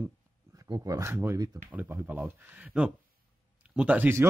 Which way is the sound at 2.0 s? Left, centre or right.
Right.